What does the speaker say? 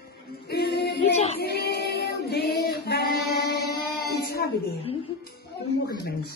U bent heel dichtbij. Iets harder weer. Dan nog het mens.